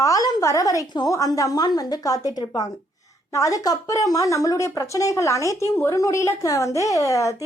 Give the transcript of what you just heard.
காலம் வர வரைக்கும் அந்த அம்மான் வந்து காத்துட்டு இருப்பாங்க. அதுக்கப்புறமா நம்மளுடைய பிரச்சனைகள் அனைத்தையும் ஒரு நொடியில வந்து.